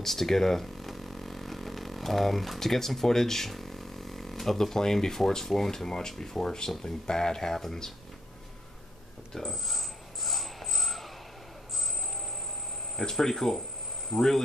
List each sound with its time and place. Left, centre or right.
0.0 s speech: centre
9.3 s a sound: centre
13.1 s speech: centre